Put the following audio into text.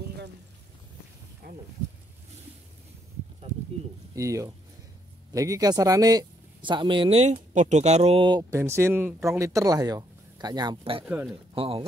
Kan anu 1 kilo. Iya. Lagi kasarane sakmene padha karo bensin 2 liter lah ya. Gak nyampe. Regane. Heeh.